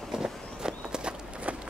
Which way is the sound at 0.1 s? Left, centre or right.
Centre.